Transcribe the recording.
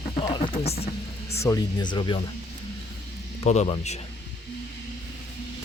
Ale to jest solidnie zrobione. Podoba mi się.